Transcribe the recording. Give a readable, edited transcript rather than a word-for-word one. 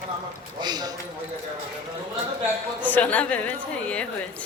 সোনা ভেবেছে ইয়ে হয়েছে।